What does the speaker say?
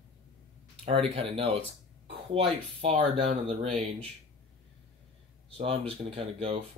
I already kind of know it's quite far down in the range, so I'm just going to kind of go